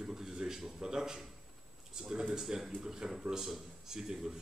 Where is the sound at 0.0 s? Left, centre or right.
Centre.